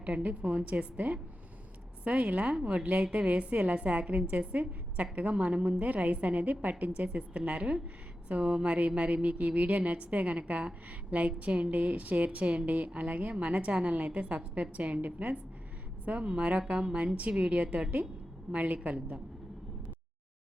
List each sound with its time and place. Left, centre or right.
0.0 s a woman's voice: right